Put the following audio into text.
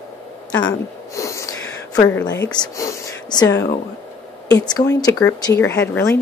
For her legs. So it's going to grip to your head really